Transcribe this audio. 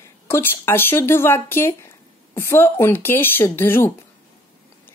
कुछ अशुद्ध वाक्य व उनके शुद्ध रूप।